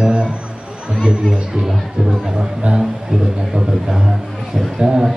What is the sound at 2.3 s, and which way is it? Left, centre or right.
A man's voice, right.